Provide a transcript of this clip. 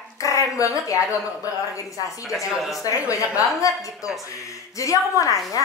Keren banget ya dalam berorganisasi dan emang Makasih loh. History banyak banget gitu. Makasih. Jadi aku mau nanya,